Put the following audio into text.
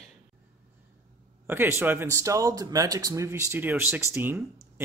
Okay, so I've installed Magix Movie Studio 16.